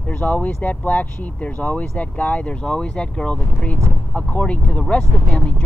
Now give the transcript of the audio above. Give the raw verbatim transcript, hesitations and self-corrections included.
There's always that black sheep, there's always that guy, there's always that girl that creates, according to the rest of the family,